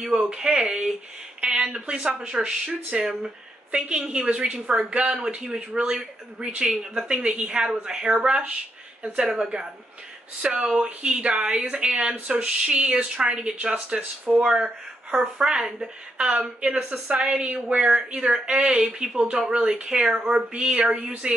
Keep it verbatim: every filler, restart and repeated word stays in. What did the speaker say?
You okay? And the police officer shoots him, thinking he was reaching for a gun, when he was really reaching, the thing that he had was a hairbrush instead of a gun. So he dies, and so she is trying to get justice for her friend um, in a society where either A, people don't really care, or B, are using